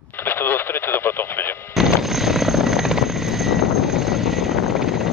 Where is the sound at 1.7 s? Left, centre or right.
Centre.